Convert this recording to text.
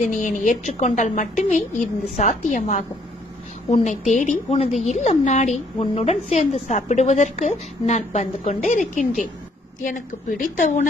நீ என்னை ஏற்றுக்கொண்டால் மட்டுமே இது சாத்தியமாகும். உன்னை தேடி உனது இல்லம் நாடி உன்னுடன் சேர்ந்து சாப்பிடுவதற்கு நான் வந்து கொண்டே இருக்கின்றேன். எனக்கு பிடித்த உணவு.